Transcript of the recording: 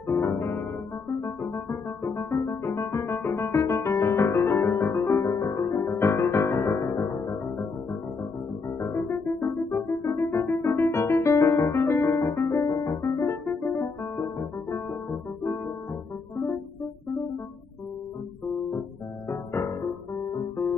(no speech)